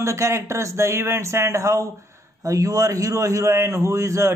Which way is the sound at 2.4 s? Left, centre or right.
Right.